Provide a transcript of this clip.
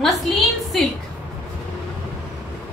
Muslin silk.